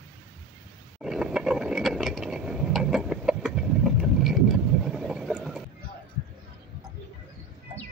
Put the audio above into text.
(no speech)